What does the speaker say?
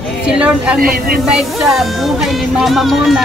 Si Lord ang mag-provide sa buhay ni Mama Mona.